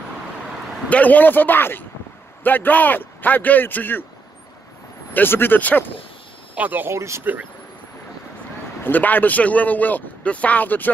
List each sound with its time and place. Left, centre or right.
0.8 s speech: left
5.1 s speech: left
6.5 s speech: right
6.9 s speech: right
8.8 s speech: left